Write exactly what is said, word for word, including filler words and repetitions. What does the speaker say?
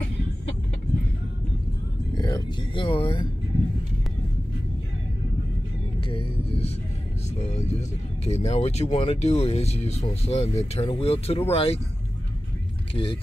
Yeah, keep going. Okay, just slow, just okay. Now what you want to do is you just want to slow and then turn the wheel to the right. Okay.